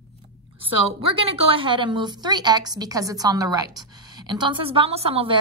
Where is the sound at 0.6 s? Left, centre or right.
Right.